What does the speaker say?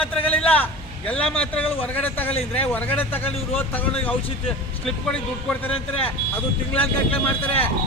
ಮಾತ್ರೆಗಳಿಲ್ಲ. ಎಲ್ಲ ಮಾತ್ರೆಗಳು ಹೊರಗಡೆ ತಗೊಳ್ಳಿ ಅಂದ್ರೆ ಹೊರಗಡೆ ತಗೊಳ್ಳಿ, ಇವ್ರು ತಗೊಂಡೋಗಿ ಔಷಧಿ ಸ್ಲಿಪ್ ಕೊಡಿ, ದುಡ್ಡು ಕೊಡ್ತಾರೆ ಅಂತಾರೆ. ಅದು ತಿಂಗಳಗಟ್ಟಲೆ ಮಾಡ್ತಾರೆ.